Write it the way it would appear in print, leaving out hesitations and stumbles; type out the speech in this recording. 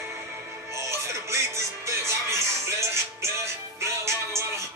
I'm finna bleed this bitch. I be blood, blood, blood walking while I'm.